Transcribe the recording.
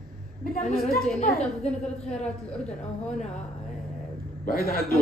بدنا أنا ردي انه انت مستقبل. اعطيتنا ثلاث خيارات، الأردن أو هون. بعيد عن الدول.